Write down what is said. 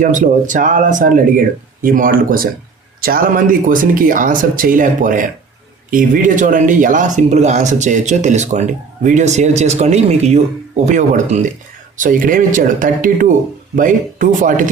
ఎగ్జామ్స్లో చాలాసార్లు అడిగాడు ఈ మోడల్ క్వశ్చన్. చాలామంది ఈ క్వశ్చన్కి ఆన్సర్ చేయలేకపోయారు. ఈ వీడియో చూడండి, ఎలా సింపుల్గా ఆన్సర్ చేయొచ్చో తెలుసుకోండి. వీడియో సేవ్ చేసుకోండి, మీకు ఉపయోగపడుతుంది. సో ఇక్కడ ఏమి ఇచ్చాడు? 32 by 243.